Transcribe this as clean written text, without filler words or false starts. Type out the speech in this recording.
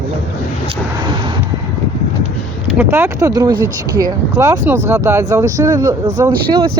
Отак то, друзічки, класно згадати. Залишилося.